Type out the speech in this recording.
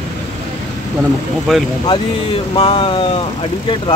అది మా అడ్వకేట్.